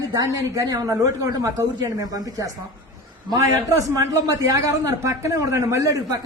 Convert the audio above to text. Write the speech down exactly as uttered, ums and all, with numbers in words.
ధాన్యానికి కానీ ఏమన్నా లోటుగా ఉంటే మాకు కబురు చేయండి, మేము పంపించేస్తాం. మా అడ్రస్ మండలం మధ్య యాగారం, దాని పక్కనే ఉండదండి, మల్లెడుగు పక్కన.